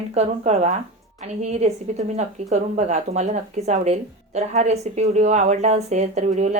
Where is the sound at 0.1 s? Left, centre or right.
Right.